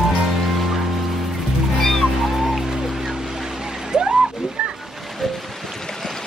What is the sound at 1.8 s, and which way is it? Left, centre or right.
Music, centre.